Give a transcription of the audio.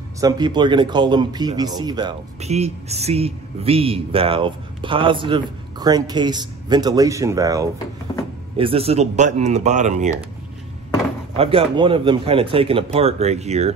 Some people are going to call them PVC valve. PCV valve, positive crankcase ventilation valve, is this little button in the bottom here. I've got one of them kind of taken apart right here.